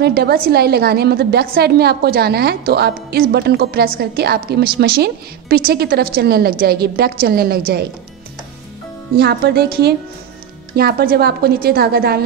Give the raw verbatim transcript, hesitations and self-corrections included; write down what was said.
Double सिलाई लगानी है, मतलब बैक साइड में आपको जाना है, तो आप इस बटन को प्रेस करके आपकी मशीन पीछे की तरफ चलने लग जाएगी, बैक चलने लग जाएगी। यहाँ पर देखिए, यहाँ पर जब आपको नीचे धागा डालना।